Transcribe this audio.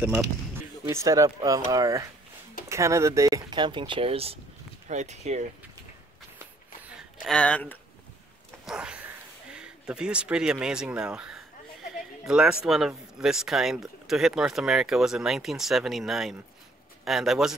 Them up. We set up our Canada Day camping chairs right here. And the view is pretty amazing now. The last one of this kind to hit North America was in 1979, and I wasn't